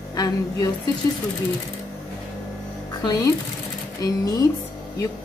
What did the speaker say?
And your stitches will be clean and neat. You